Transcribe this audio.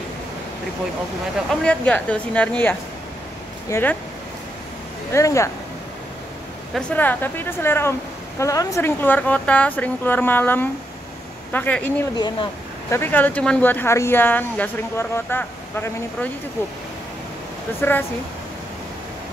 3.0 full metal. Om lihat nggak tuh sinarnya ya? Ya kan? Bener nggak? Terserah, tapi itu selera Om. Kalau Om sering keluar kota, sering keluar malam, pakai ini lebih enak. Tapi kalau cuman buat harian, nggak sering keluar kota, pakai Mini Pro aja cukup. Terserah sih.